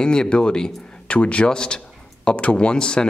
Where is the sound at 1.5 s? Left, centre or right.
Centre.